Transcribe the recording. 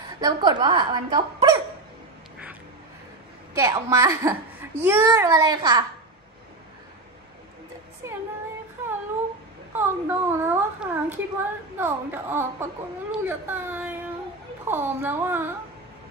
แล้วปรากฏว่ามันก็ปรึ๊ก แกะออกมา ยืดมาเลยค่ะ เสียดายค่ะลูกออกดอกแล้วอะค่ะ คิดว่าดอกจะออกปรากฏว่าลูกจะตายอะผอมแล้วอะ